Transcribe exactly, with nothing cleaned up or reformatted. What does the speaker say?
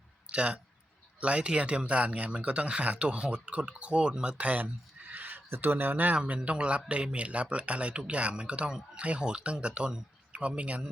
จะ ไร้เทียมเทียมทานไง มันก็ต้องหาตัวโหดโคตรๆมาแทน แต่ตัวแนวหน้ามันต้องรับ damage รับอะไรทุกอย่างมันก็ต้องให้โหดตั้งแต่ต้น เพราะไม่งั้น